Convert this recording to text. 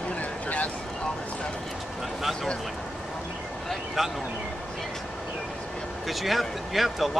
Unit has all this stuff. Not normally. Not normally. Because you have to.